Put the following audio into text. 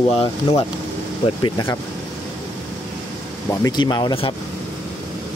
ตัวนวดเปิดปิดนะครับ เบาะมิกกี้เมาส์นะครับ